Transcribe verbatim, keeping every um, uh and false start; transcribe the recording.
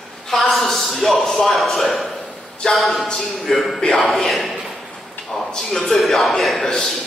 它是使用双氧水将你晶圆表面，哦，晶圆最表面的细。